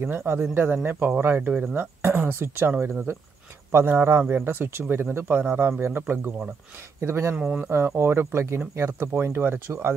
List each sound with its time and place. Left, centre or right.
0.0 s speech: right
4.3 s speech: right
7.3 s speech: centre
7.7 s speech: right